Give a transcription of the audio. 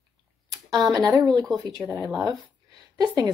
Another really cool feature that I love, this thing is